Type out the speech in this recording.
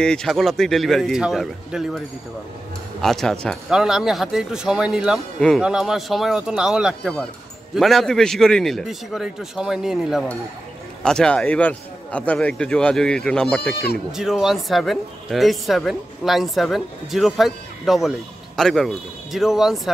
এই ছাগল আপনি ডেলিভারি দিয়ে দিতে পারবেন? ডেলিভারি দিতে পারবো। আচ্ছা আচ্ছা। কারণ আমি হাতে একটু সময় নিলাম, কারণ আমার সময় অত নাও লাগতে পারে, মানে আপনি বেশি করেই নিলেন, বেশি করে একটু সময় নিয়ে নিলাম আমি। আচ্ছা, এবার আপনার একটু যোগাযোগের একটু নাম্বারটা একটু নিব। 01787970588। আরেকবার বলবেন। 01।